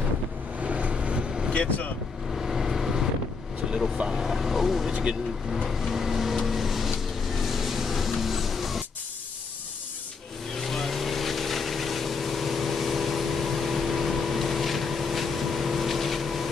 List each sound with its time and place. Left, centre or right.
0.6 s vehicle: right
1.5 s speech: left
2.3 s vehicle: centre
4.1 s speech: centre
6.3 s vehicle: centre
10.5 s vehicle: centre